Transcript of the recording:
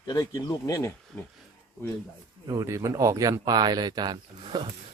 จะได้กินลูกนี้นี่นี่ลูกใหญ่ ดูดิมันออกยันปลายเลยอาจารย์